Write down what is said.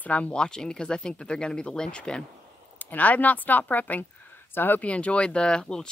that I'm watching because I think that they're going to be the linchpin. And I have not stopped prepping. So I hope you enjoyed the little